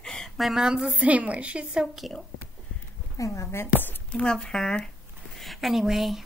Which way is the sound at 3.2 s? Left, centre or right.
Left.